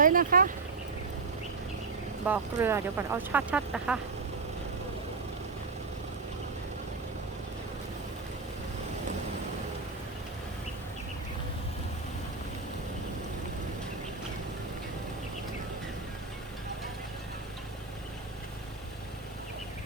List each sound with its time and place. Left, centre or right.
0.0 s vehicle: right
2.2 s speech: centre